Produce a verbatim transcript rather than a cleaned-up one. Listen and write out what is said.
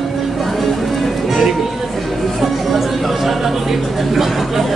Very good.